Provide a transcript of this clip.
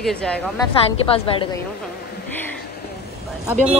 गिर जाएगा। मैं फैन के पास बैठ गई हूँ। अभी हम लोग।